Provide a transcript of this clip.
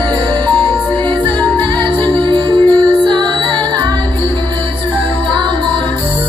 Is imagining you so that I can get through one more.